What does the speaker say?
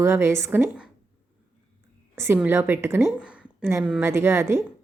వేసుకుని సిమ్లో పెట్టుకుని నెమ్మదిగా అది.